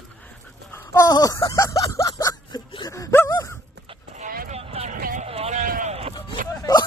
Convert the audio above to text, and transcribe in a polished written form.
โอ้โห